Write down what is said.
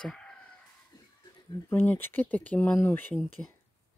Брунячки такі манусенькі.